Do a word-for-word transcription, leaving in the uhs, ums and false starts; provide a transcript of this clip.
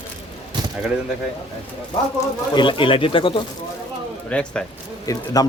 একটা ডিজাইন দেখাই। এই লাইটেরটা কত? ওটা এক্সট্রা। এর দাম।